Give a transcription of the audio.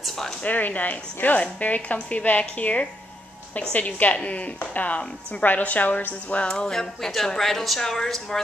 It's fun. Very nice. Yeah. Good. Very comfy back here. Like I said, you've gotten some bridal showers as well. Yep, we've done bridal showers more.